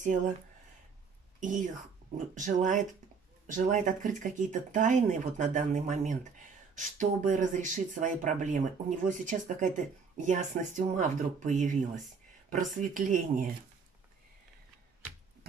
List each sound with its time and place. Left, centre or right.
1.4 s speech: right